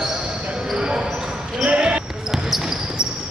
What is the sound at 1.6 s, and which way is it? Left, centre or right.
Basketball bounce, right.